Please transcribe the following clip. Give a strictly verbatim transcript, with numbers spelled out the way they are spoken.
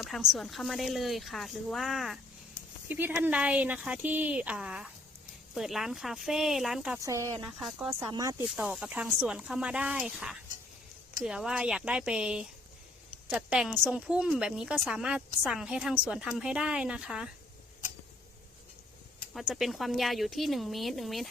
ทางสวนเข้ามาได้เลยค่ะ หรือว่า พี่ๆท่านใดนะคะที่ เปิดร้านคาเฟ่ร้านกาแฟนะคะ ก็สามารถติดต่อกับทางสวนเข้ามาได้ค่ะ เผื่อว่าอยากได้ไป จัดแต่งทรงพุ่มแบบนี้ก็สามารถสั่งให้ทางสวนทำให้ได้นะคะ ก็จะเป็นความยาวอยู่ที่หนึ่งเมตรหนึ่งเมตร